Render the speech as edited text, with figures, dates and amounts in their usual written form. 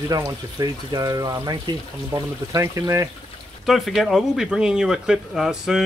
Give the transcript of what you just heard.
You don't want your feed to go manky on the bottom of the tank in there. Don't forget, I will be bringing you a clip soon.